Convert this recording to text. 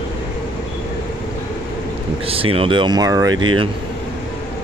Casino Del Mar right here.